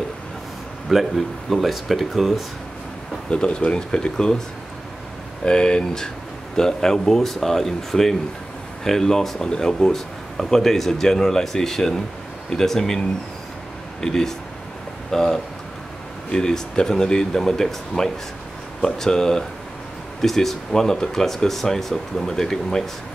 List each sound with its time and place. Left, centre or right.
0.9 s speech: centre
3.3 s speech: centre
5.4 s speech: centre
14.0 s speech: centre